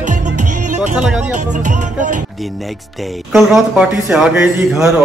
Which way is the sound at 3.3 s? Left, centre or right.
Centre.